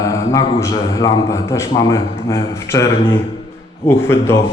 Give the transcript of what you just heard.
Na górze lampę też mamy w czerni. Uchwyt do